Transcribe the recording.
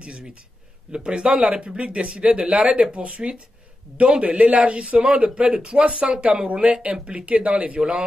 Le président de la République décidait de l'arrêt des poursuites, dont de l'élargissement de près de 300 Camerounais impliqués dans les violences.